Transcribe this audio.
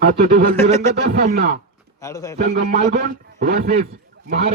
आजच्या दिवसातील रंगतदार सामना, संघ मालगुंड वर्सेस महाराष्ट्र.